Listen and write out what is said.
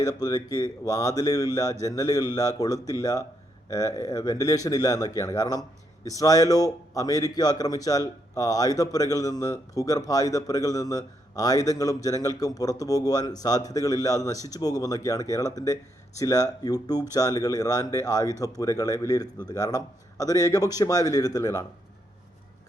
ആയുധപ്പുരയ്ക്ക് വാതിലുകളില്ല, ജന്നലുകളില്ല, കൊളുത്തില്ല, ventilation ഇല്ല എന്നൊക്കെയാണ്. കാരണം ഇസ്രായേലോ അമേരിക്കയോ ആക്രമിച്ചാൽ ആയുധപ്പുരകളിൽ നിന്ന്, ഭൂഗർഭ ആയുധപ്പുരകളിൽ നിന്ന് ആയുധങ്ങളും ജനങ്ങൾക്കും പുറത്തു പോകുവാൻ സാധ്യതകളില്ല, അത് നശിച്ചു പോകുമെന്നൊക്കെയാണ് കേരളത്തിന്റെ ചില യൂട്യൂബ് ചാനലുകൾ ഇറാന്റെ ആയുധപ്പുരകളെ വിലയിരുത്തുന്നത്. കാരണം അതൊരു ഏകപക്ഷീയമായ വിലയിരുത്തലുകളാണ്.